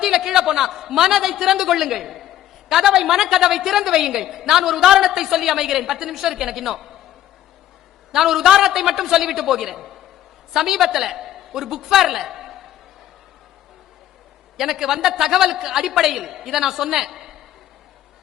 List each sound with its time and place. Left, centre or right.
0.0 s a man's voice: centre
8.1 s a man's voice: centre
14.5 s a man's voice: centre